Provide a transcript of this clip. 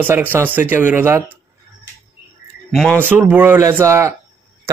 प्रसारक संस्थेच्या विरोधात महसूल बुडवल्याचा.